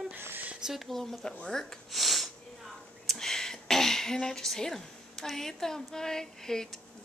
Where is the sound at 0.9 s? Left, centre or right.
Centre.